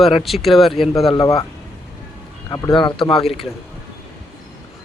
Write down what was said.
ரட்சிக்கிறவர் என்பதல்லவா? அப்படிதான் அர்த்தமாக இருக்கிறது.